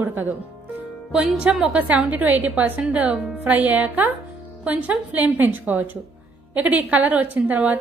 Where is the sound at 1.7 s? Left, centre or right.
Right.